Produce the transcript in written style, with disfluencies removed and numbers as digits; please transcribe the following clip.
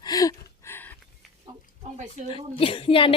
ต้องไปซื้อรุ่น ยา